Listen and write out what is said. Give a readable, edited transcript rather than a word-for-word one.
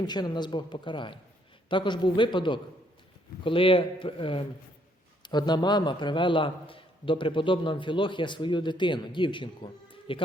Чином нас Бог покарає. Також був випадок, коли одна мама привела до преподобного Амфілохія свою дитину, дівчинку, яка